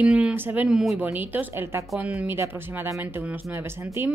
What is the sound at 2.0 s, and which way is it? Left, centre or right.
Speech, centre.